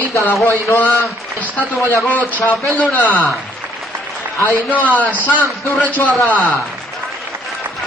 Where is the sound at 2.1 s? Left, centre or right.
Left.